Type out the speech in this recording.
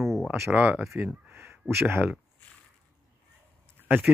2010 2000 وشي حاجة.